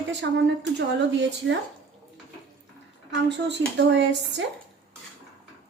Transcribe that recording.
এতে সামান্য একটু জলও দিয়েছিলাম। মাংসও সিদ্ধ হয়ে এসছে।